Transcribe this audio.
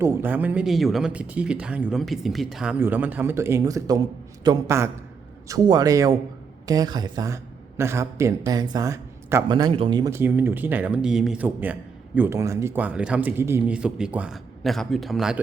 ถูกแล้วมันไม่ดีอยู่แล้วมันผิดที่ผิดทางอยู่แล้วมันผิดศีลผิดธรรมอยู่แล้วมันทำให้ตัวเองรู้สึกจมปากชั่วเร็วแก้ไขซะนะครับ เปลี่ยนแปลงซะกลับมานั่งอยู่ตรงนี้บางทีมันอยู่ที่ไหนแล้วมันดีมีสุขเนี่ยอยู่ตรงนั้นดีกว่า หรือทำสิ่งที่ดีมีสุขดีกว่านะครับหยุดทำร้ายตัว